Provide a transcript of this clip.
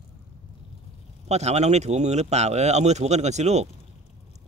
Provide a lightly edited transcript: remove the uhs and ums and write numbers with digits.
พ่อถามว่าน้องได้ถูมือหรือเปล่าเออเอามือถูกันก่อนสิลูก